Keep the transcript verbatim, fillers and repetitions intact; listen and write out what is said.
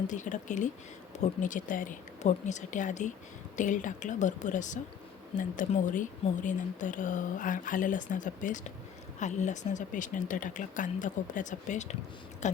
नंतर इकडं केली फोडणीची तयारी. फोडणीसाठी आधी तेल टाकलं भरपूर असं, नंतर मोहरी, मोहरीनंतर आ आलं लसणाचा पेस्ट, आलं लसणाचा पेस्ट नंतर टाकला कांदा खोबऱ्याचा पेस्ट. कांदा.